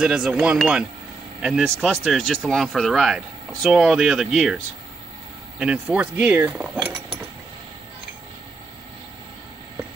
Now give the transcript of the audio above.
It as a 1-1, and this cluster is just along for the ride. So are all the other gears. And in fourth gear,